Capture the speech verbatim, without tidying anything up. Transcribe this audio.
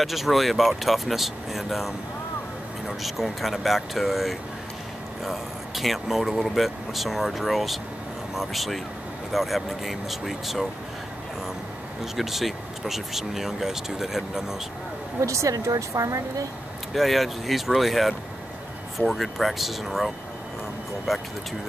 Just really about toughness and, um, you know, just going kind of back to a uh, camp mode a little bit with some of our drills, um, obviously without having a game this week. So um, it was good to see, especially for some of the young guys too that hadn't done those. What'd you see out of George Farmer today? Yeah, yeah, he's really had four good practices in a row, um, going back to the two